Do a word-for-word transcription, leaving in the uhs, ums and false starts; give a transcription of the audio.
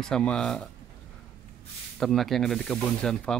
Sama ternak yang ada di kebun Zan Farm.